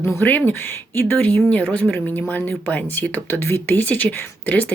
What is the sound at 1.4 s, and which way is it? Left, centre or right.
Speech, left.